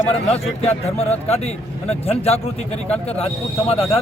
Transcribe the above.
અમારે ન છૂટકે આ ધર્મરથ કાઢી અને જનજાગૃતિ કરી, કારણ કે રાજપૂત સમાજ 18.